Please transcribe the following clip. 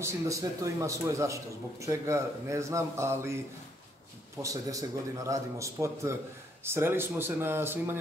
Mislim da sve to ima svoje zašto, zbog čega ne znam, ali posle 10 godina radimo spot. Sreli smo se na snimanju.